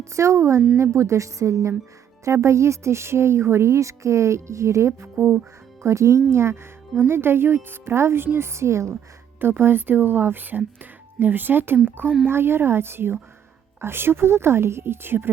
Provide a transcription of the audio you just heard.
Цього не будеш сильним. Треба їсти ще й горішки, і рибку, коріння. Вони дають справжню силу. Топа здивувався. Невже Тимко має рацію? А що було далі? І чи